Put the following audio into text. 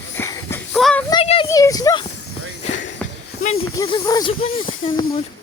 Класно я їжджу. Мен тільки тепер зупинитися не можу.